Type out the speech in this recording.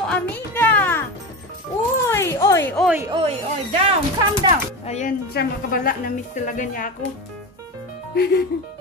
Amiga! Uy, oy, oy, oy, oy, down, calm down. Ayan siya mga kabala, na-miss talaga niya ako.